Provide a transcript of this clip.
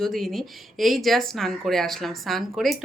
দিইনি, এই জাস্ট স্নান করে আসলাম। স্নান করে একটু।